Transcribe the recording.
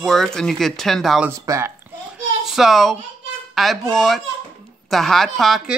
worth and you get $10 back. So I bought the Hot Pocket.